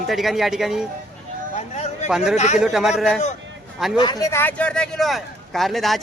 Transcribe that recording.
त्या ठिकाणी या ठिकाणी 15 रुपये किलो टमाटर आहे. आणि भाऊ? 10चे अर्धा किलो आहे. कारले 10.